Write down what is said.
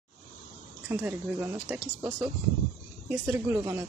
Kantarek wygląda w taki sposób. Jest regulowany.